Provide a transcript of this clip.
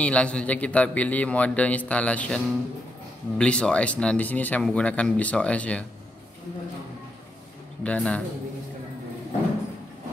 Langsung saja kita pilih mode installation Bliss OS. Nah, di sini saya menggunakan Bliss OS ya. Sudah, nah.